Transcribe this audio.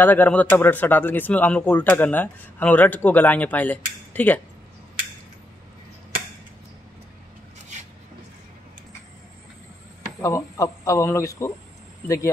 ज़्यादा गर्म होता है तब रड सटाते हैं, लेकिन इसमें हम लोग को उल्टा करना है, हम लोग रड को गलाएंगे पहले, ठीक है। अब हम लोग इसको देखिए।